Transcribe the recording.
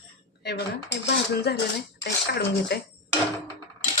हे बघा, हे भाजून झालेलं आहे. आता हे काढून घेत आहे.